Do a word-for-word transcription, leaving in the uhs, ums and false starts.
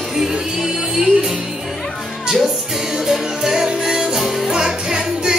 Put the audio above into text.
Just live and let live. Why can't they?